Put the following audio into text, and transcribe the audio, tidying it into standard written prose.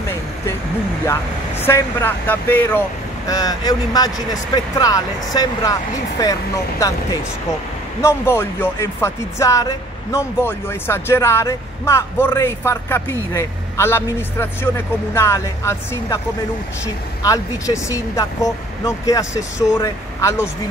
Buia, sembra davvero, è un'immagine spettrale, sembra l'inferno dantesco. Non voglio enfatizzare, non voglio esagerare, ma vorrei far capire all'amministrazione comunale, al sindaco Melucci, al vice sindaco, nonché assessore allo sviluppo.